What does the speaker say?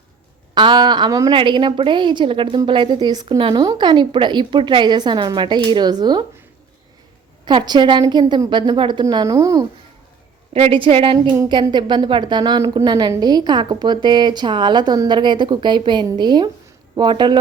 ఆ అమ్మమ్మని అడిగినప్పుడే ఈ చిలకడ దుంపలు అయితే తీసుకున్నాను. కానీ ఇప్పుడు ట్రై చేశాను అనమాట. ఈరోజు కట్ చేయడానికి ఇంత ఇబ్బంది పడుతున్నాను, రెడీ చేయడానికి ఇంకెంత ఇబ్బంది పడతానో అనుకున్నానండి. కాకపోతే చాలా తొందరగా అయితే కుక్ అయిపోయింది. వాటర్లో.